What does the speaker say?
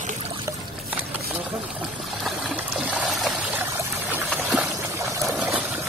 (no speech)